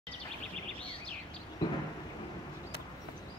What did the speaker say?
(no speech)